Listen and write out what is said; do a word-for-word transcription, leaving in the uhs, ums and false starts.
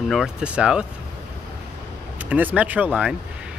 North to south. And this metro line